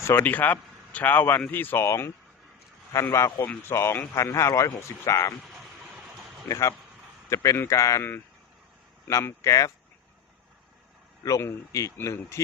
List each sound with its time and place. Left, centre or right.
0.0 s speech: left
0.3 s a man's voice: left
1.8 s speech: left
2.9 s speech: left
3.7 s speech: left
6.5 s speech: left
9.2 s speech: left
11.2 s speech: left